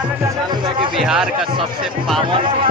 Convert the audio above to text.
मालूम है कि बिहार का सबसे पावन।